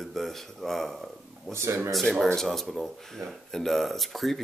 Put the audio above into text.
The what's St. Mary's Hospital. Yeah. And it's creepy.